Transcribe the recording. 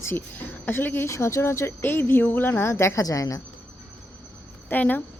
আসলে কি সচরাচর এই ভিউগুলো না দেখা যায় না, তাই না?